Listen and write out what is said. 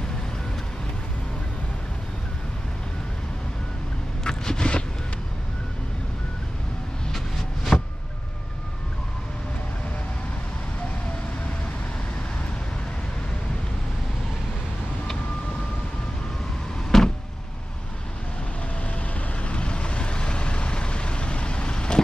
(no speech)